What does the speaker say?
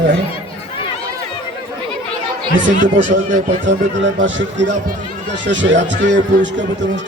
নিশ্চিন্তপুর সরকারি প্রাথমিক বিদ্যালয় বার্ষিক ক্রীড়া প্রতিযোগিতা শেষে আজকে পুরস্কার বিতরণ।